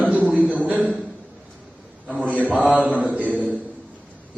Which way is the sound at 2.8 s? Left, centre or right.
Right.